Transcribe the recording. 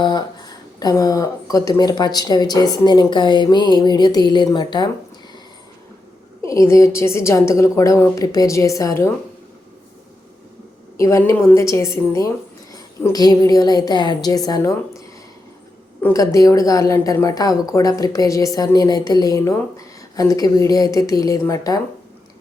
కొత్తిమీర పచ్చడి అవి చేసింది. నేను ఇంకా ఏమీ వీడియో తీయలేదన్నమాట. ఇది వచ్చేసి జంతికలు కూడా ప్రిపేర్ చేశారు. ఇవన్నీ ముందే చేసింది, ఇంకే వీడియోలో అయితే యాడ్ చేశాను. ఇంకా దేవుడి గారెలు అంటారన్నమాట, అవి కూడా ప్రిపేర్ చేశారు. నేనైతే లేను, అందుకే వీడియో అయితే తీయలేదన్నమాట.